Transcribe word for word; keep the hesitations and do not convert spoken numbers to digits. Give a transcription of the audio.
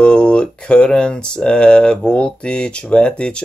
Currents, uh, voltage, wattage.